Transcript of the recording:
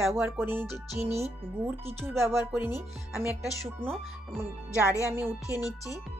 ব্যবহার করিনি, চিনি গুড় কিছুই ব্যবহার করিনি। আমি একটা শুকনো জারে আমি উঠিয়ে নিচ্ছি।